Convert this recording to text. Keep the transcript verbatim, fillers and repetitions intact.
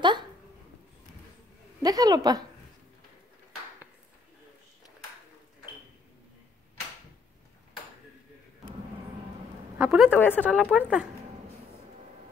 Déjalo, pa. Apúrate, voy a cerrar la puerta.